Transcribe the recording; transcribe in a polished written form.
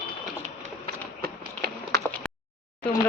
তোমরা।